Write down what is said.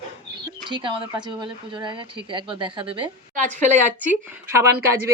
ঠিক আমাদের পাঁচুগোপালের পুজোর আগে ঠিক একবার দেখা দেবে। কাজ ফেলে যাচ্ছি, সাবান কাচবে।